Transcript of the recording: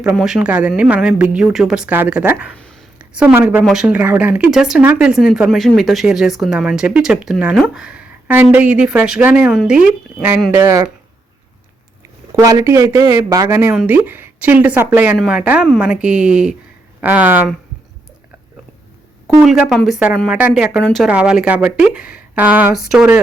Promotion కాదండి, మనమే big YouTubers కాదు కదా. సో మనకి ప్రమోషన్ రావడానికి జస్ట్ నాకు తెలిసిన ఇన్ఫర్మేషన్ మీతో షేర్ చేసుకుందామని చెప్పి చెప్తున్నాను. అండ్ ఇది ఫ్రెష్గానే ఉంది అండ్ క్వాలిటీ అయితే బాగానే ఉంది. చిల్డ్ సప్లై అనమాట. మనకి కూల్గా పంపిస్తారనమాట. అంటే ఎక్కడి నుంచో రావాలి కాబట్టి.